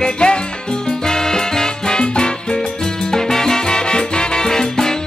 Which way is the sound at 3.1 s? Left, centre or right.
Centre.